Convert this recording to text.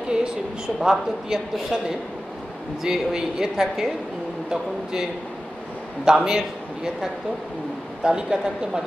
সে 1972-73 সালে যে ওই এ থাকে, তখন যে দামের ইয়ে থাকতো, তালিকা থাকতো, মাঝে।